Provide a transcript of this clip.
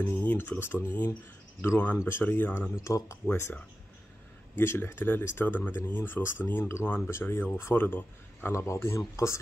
مدنيين فلسطينيين دروعا بشرية على نطاق واسع. جيش الاحتلال استخدم مدنيين فلسطينيين دروعا بشرية وفرض على بعضهم قصر.